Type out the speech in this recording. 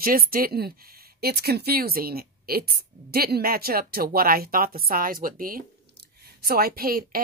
Just didn't, it's confusing. It didn't match up to what I thought the size would be. So I paid